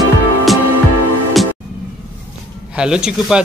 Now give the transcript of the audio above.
Hello Chikupa.